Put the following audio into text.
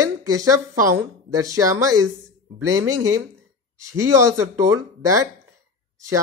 When Keshav found that Shyama is blaming him, he also told that